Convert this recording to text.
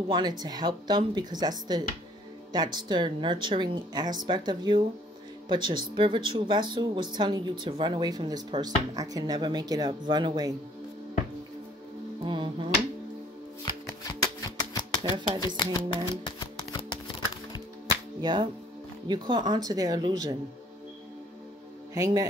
Wanted to help them because that's their nurturing aspect of you. But your spiritual vessel was telling you to run away from this person. I can never make it up. Run away. Clarify this Hangman. Yep. You caught onto their illusion. Hangman.